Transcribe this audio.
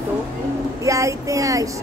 E aí tem as